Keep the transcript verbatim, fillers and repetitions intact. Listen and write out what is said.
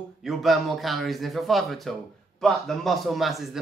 you'll burn more calories than if you're five foot tall. But the muscle mass is the